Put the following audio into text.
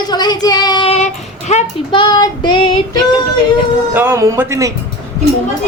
চলে এসেছে। Happy birthday to you. ও, মোমবাতি নেই।